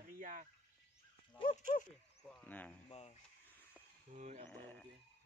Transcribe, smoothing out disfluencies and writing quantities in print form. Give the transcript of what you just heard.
ណា បើហើយអាបើទៀត។